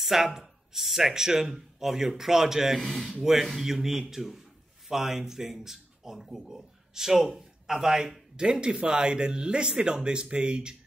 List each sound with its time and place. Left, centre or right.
0.0 s a man's voice: centre
8.4 s speech: right